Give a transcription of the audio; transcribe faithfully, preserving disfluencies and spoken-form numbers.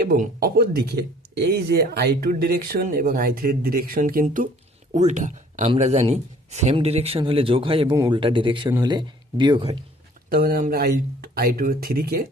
এবং অপরদিকে এই যে I tour direction এবং আই থ্রির ডিরেকশন কিন্তু উল্টা। আমরা জানি সেম ডিরেকশন হলে যোগ হয় এবং উল্টা ডিরেকশন হলে বিয়োগ হয়। তাহলে আমরা I I two থ্রিকে।